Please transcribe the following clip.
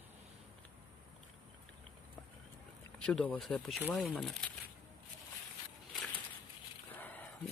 Чудово себе почуває у мене.